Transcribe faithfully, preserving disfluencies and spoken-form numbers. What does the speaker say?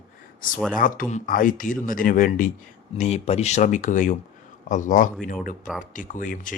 സ്വലാത്തും ആയിത്തീരുന്നതിന് വേണ്ടി നീ പരിശ്രമിക്കുകയും അള്ളാഹുവിനോട് പ്രാർത്ഥിക്കുകയും ചെയ്യും.